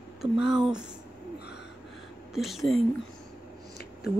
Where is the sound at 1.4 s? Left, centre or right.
Left.